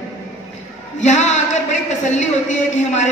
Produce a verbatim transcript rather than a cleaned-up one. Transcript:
यहाँ आकर बड़ी तसल्ली होती है कि हमारे।